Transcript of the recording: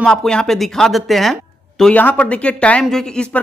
हम आपको यहाँ पे दिखा देते हैं। तो यहाँ पर देखिए टाइम जो है कि इस।